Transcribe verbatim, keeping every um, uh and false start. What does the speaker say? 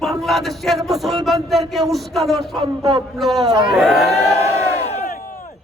বাংলাদেশের মুসলমানদেরকে উস্কানো সম্ভব নয়।